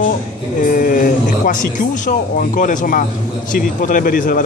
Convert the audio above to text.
È quasi chiuso o ancora, insomma, si potrebbe riservare?